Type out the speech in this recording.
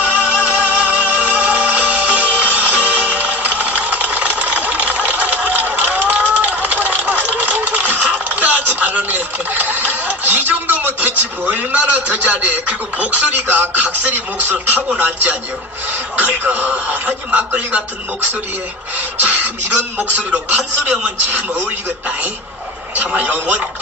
아따 잘하네. 이 정도면 됐지 뭐 얼마나 더 잘해. 그리고 목소리가 각설이 목소리 타고났지 아니요. 걸걸하니 막걸리 같은 목소리에 참 이런 목소리로 판소리 하면 참 어울리겠다. 차마 영원.